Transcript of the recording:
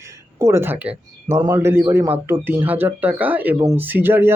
করে থাকে। Normal delivery মাত্র 3000 টাকা এবং সিজারিয়ান।